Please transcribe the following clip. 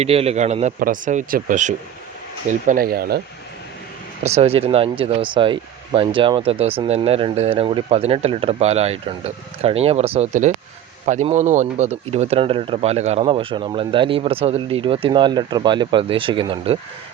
വീഡിയോയിൽ കാണുന്ന പ്രസവിച്ച പശു വിൽപ്പനയ്ക്കാണ്. പ്രസവിച്ചിരുന്ന 5 ദിവസമായി. അഞ്ചാമത്തെ ദിവസം തന്നെ 2 നേരം കൂടി 18 ലിറ്റർ പാലായിട്ടുണ്ട്. കഴിഞ്ഞ പ്രസവത്തിൽ 13 9 22 ലിറ്റർ പാല് കറന്ന പശുവാണ്. നമ്മളെന്തായാലും ഈ പ്രസവത്തിൽ 24 ലിറ്റർ പാല് പ്രതീക്ഷിക്കുന്നുണ്ട്.